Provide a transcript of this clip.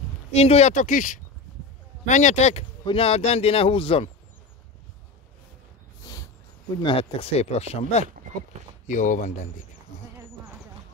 Induljatok is! Menjetek, hogy ne a Dendi ne húzzon! Úgy mehettek szép lassan be. Hopp. Jó van, Dendik.